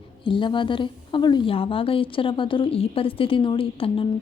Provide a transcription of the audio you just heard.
ಇಲ್ಲವಾದರೆ ಅವಳು ಯಾವಾಗ ಎಚ್ಚರವಾದರೂ ಈ ಪರಿಸ್ಥಿತಿ ನೋಡಿ ತನ್ನನ್ನು.